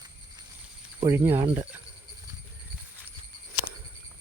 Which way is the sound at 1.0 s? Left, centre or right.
Centre.